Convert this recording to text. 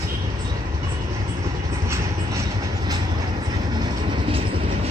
(no speech)